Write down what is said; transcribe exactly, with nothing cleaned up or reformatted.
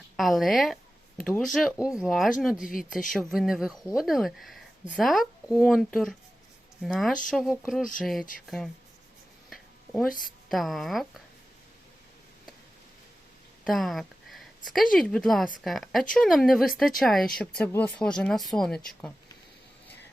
Але дуже уважно дивіться, щоб ви не виходили за контур нашого кружечка. Ось так. Так. Скажіть, будь ласка, а чого нам не вистачає, щоб це було схоже на сонечко?